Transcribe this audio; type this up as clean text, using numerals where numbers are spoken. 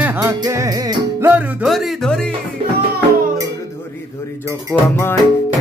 হাকে লৰু ধৰি ধৰি, লৰু ধৰি ধৰি জখোৱা মাই।